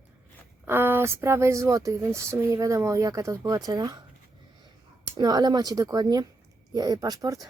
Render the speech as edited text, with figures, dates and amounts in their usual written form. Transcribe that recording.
A z prawej złotych, więc w sumie nie wiadomo, jaka to była cena. No ale macie dokładnie paszport.